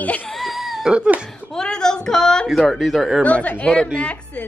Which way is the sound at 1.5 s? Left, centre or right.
Centre.